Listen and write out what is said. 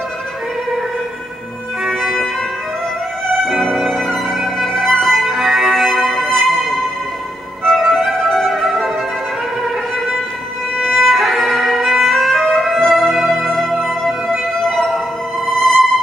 (no speech)